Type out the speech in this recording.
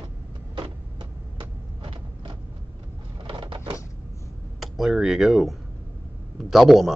There you go. Double them up.